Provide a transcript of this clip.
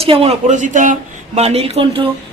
আজকে আমার অপরাজিতা বা নীলকণ্ঠ।